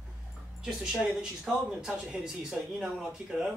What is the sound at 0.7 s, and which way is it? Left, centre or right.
Speech, centre.